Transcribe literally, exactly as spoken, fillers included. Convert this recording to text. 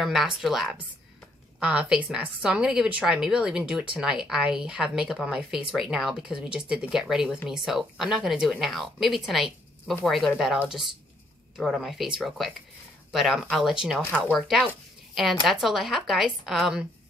Master Labs uh, face mask. So I'm going to give it a try. Maybe I'll even do it tonight. I have makeup on my face right now because we just did the get ready with me. So I'm not going to do it now. Maybe tonight before I go to bed, I'll just throw it on my face real quick. But um, I'll let you know how it worked out. And that's all I have, guys. Um,